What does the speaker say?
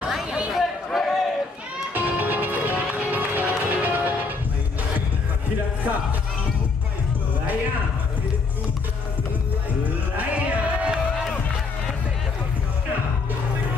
平塚ライアン。ライアン。